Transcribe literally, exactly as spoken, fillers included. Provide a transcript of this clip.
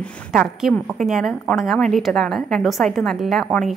ടർക്കിയും ഒക്കെ ഞാൻ ഉണങ്ങാൻ വേണ്ടിയിട്ടതാണ്. രണ്ട് ദിവസമായിട്ട് നല്ല ഉണങ്ങി.